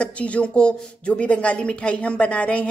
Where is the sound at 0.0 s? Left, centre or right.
Left.